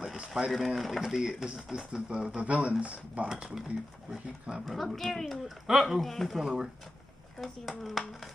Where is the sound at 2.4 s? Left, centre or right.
Right.